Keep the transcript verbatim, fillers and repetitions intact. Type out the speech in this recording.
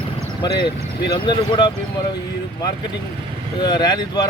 మరి వీరందరూ కూడా మేము మనం ఈ మార్కెటింగ్ ర్యాలీ ద్వారా.